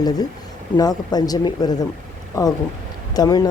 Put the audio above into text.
அல்லது நாகபஞ்சமி விரதம் ஆகும். தமிழ்நாடு.